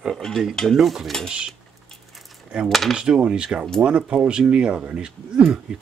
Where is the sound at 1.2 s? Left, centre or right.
Centre.